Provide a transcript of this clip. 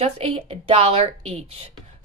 Just $1 each.